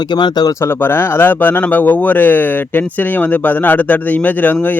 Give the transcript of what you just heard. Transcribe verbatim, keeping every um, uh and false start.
முக்கியமான தகவல் சொல்ல போகிறேன். அதாவது பார்த்தீங்கன்னா நம்ம ஒவ்வொரு டென்ஸ்லையும் வந்து பார்த்தீங்கன்னா அடுத்தடுத்த இமேஜில் வந்து.